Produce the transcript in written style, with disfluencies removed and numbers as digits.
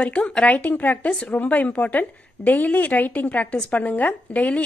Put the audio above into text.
வரைக்கும் writing practice ரொம்ப important. Daily writing practice பண்ணுங்க. டெய்லி.